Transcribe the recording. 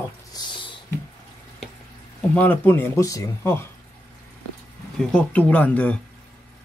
我妈的，不粘不行哦，有够肚烂的。